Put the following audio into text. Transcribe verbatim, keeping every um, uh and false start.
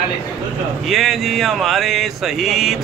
ये जी हमारे शहीद।